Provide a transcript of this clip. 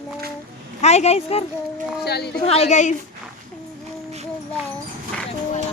Hi guys कर, hi guys.